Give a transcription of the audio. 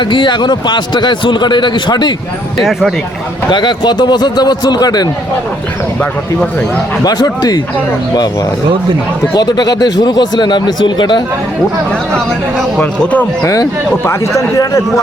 কি এখনো 5 টাকায় চুল কাটে, এটা কি সঠিক? হ্যাঁ, সঠিক। কাকা, কত বছর যাবত চুল কাটেন? 62 বছর। 62? বাবা, তো কত টাকা দিয়ে শুরু করছিলেন আপনি চুল কাটা? প্রথম? হ্যাঁ। ও পাকিস্তান পিরিয়ডে।